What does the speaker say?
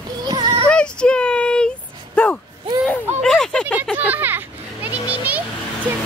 Where's Jace? Go. Oh, something I taught her. Ready, Mimi?